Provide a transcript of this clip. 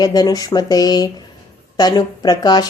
ಧನುಷ್ಮತೆ ತನುಪ್ರಕಾಶ.